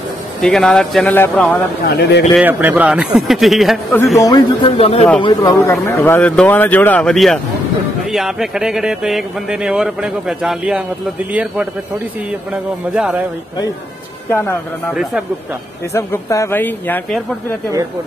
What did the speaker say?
ठीक है, नाल चैनल है भरावां दा, पछाण लियो, देख लियो अपने भरा ने, ठीक है। असीं दोवें ही जित्थे भी जाने, दोवें ही ट्रैवल करने। बस दोवां दा जोड़ा वधिया। भाई यहाँ पे खड़े खड़े तो एक बंदे ने और अपने को पहचान लिया, मतलब दिल्ली एयरपोर्ट पे थोड़ी सी अपने को मजा आ रहा है भाई। भाई क्या नाम है मेरा नाम? ऋषभ गुप्ता। ऋषभ गुप्ता है भाई, यहाँ पे एयरपोर्ट पे रहते हो? एयरपोर्ट।